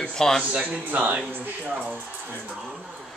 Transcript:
Punt. Second time.